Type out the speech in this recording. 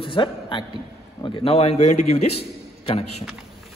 Are acting. Okay, now I am going to give this connection.